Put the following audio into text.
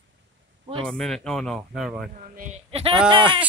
No, a minute. Oh, no. Never mind. A minute.